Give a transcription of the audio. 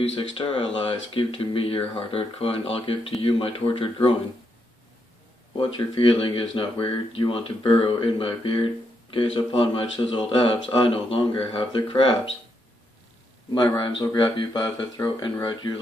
Music sterilized, give to me your hard-earned coin, I'll give to you my tortured groin. What you're feeling is not weird, you want to burrow in my beard. Gaze upon my chiseled abs, I no longer have the crabs. My rhymes will grab you by the throat and ride you.